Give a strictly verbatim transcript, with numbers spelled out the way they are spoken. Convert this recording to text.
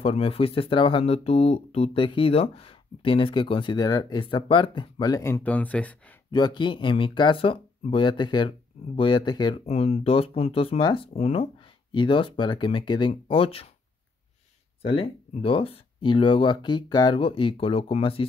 Conforme fuiste trabajando tu, tu tejido, tienes que considerar esta parte, ¿vale? Entonces yo aquí en mi caso voy a tejer, voy a tejer un dos puntos más, uno y dos, para que me queden ocho, ¿sale? dos, y luego aquí cargo y coloco macizo.